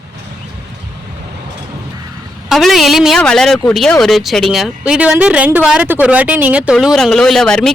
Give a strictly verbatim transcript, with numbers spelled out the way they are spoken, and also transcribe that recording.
அவ்வளோ எளிமையாக வளரக்கூடிய ஒரு செடிங்க. இது வந்து ரெண்டு வாரத்துக்கு ஒரு வாட்டி நீங்கள் தொழு உரங்களோ இல்லை வர்மி.